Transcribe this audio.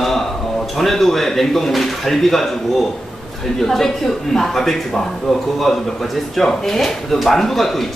전에도 왜 냉동 우리 갈비 가지고 갈비였죠? 바베큐 바. 바베큐 바. 그거 가지고 몇 가지 했죠? 네. 그래서 만두가 또 있죠.